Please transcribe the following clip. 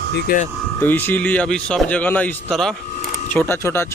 ठीक है। तो इसीलिए अभी सब जगह ना इस तरह छोटा छोटा।